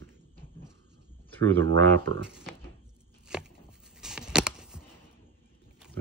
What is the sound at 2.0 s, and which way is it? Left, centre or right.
Speech, right.